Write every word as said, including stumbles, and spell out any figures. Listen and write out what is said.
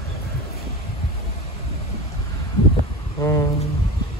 음.